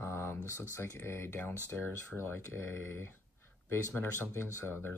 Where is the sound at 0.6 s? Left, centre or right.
Left.